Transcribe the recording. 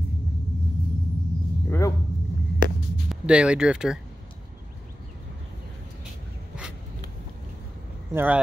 Here we go. Daily Drifter. All right.